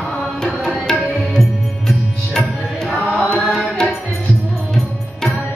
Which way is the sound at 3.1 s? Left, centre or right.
Centre.